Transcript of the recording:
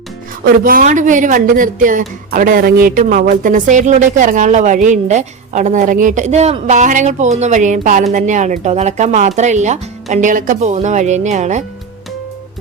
ഒരുപാട് പേര് വണ്ടി നിർത്തി അവിടെ ഇറങ്ങിയിട്ടും അതുപോലെ തന്നെ സൈഡിലൂടെയൊക്കെ ഇറങ്ങാനുള്ള വഴിയുണ്ട്. അവിടെ നിന്ന് ഇറങ്ങിയിട്ട് ഇത് വാഹനങ്ങൾ പോകുന്ന വഴി പാലം തന്നെയാണ് കേട്ടോ. നടക്കാൻ മാത്രമില്ല, വണ്ടികളൊക്കെ പോകുന്ന വഴി തന്നെയാണ്.